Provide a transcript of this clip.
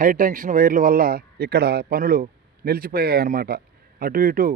High tension వైర్ల వల్ల ఇక్కడ పనులు నిలిచిపోయాయి అన్నమాట. అటు ఇటు.